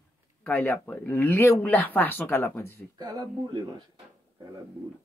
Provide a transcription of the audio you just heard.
Kay la ap pran. Lè ou la fason kay la pran dife. Kay la ap boule, monchè. Kay la ap boule.